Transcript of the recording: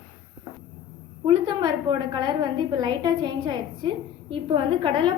உளுத்தம்பருப்போட colour வந்து இப்போ லைட்டாக சேஞ்ச் ஆயிடுச்சு. இப்போ வந்து கடலை